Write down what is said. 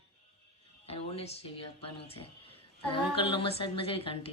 અને honest review આપવાનો છે. અંકલનો મસાજ મજા આવી આંટી?